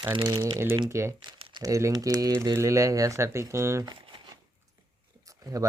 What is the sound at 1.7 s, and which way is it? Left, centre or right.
Speech, right.